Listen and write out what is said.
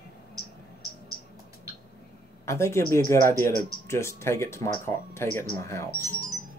I think it'd be a good idea to just take it to my car, take it to my house.